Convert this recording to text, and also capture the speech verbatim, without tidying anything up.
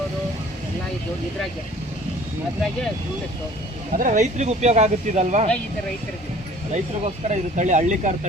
ಎಲ್ಲ ಇದು ಇದ್ರಾಗೆ ಅದ್ರಾಗೆ ಸುಮ್ಮನೆ. ಆದ್ರೆ ರೈತರಿಗೆ ಉಪಯೋಗ ಆಗುತ್ತಿದಲ್ವಾ? ಇದು ರೈತರಿಗೆ. ರೈತರಿಗೋಸ್ಕರ ಇದು ತಳಿ, ಹಳ್ಳಿಕಾರ್ ತಳಿ.